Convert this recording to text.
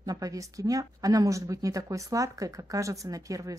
на повестке дня. Она может быть не такой сладкой, как кажется на первый